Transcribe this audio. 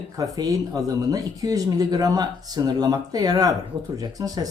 Kafein alımını 200 miligrama sınırlamakta yarar var. Oturacaksınız.